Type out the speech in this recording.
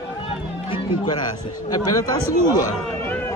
E com caraças. A pedra está segura.